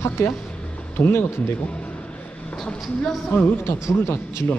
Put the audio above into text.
학교야? 동네 같은데 이거? 다 불났어. 아니, 왜 이렇게 다 불을 다 질러?